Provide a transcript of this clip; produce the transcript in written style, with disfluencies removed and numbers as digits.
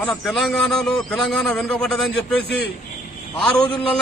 మన తెలంగాణలో తెలంగాణ వెనుకబడ్డదని చెప్పేసి ఆ రోజులలో.